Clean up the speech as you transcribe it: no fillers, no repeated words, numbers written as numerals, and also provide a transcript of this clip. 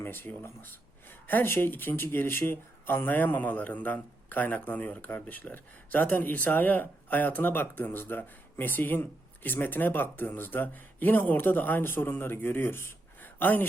Mesih olamaz. Her şey ikinci gelişi anlayamamalarından kaynaklanıyor kardeşler. Zaten İsa'ya hayatına baktığımızda, Mesih'in hizmetine baktığımızda yine orada da aynı sorunları görüyoruz. Aynı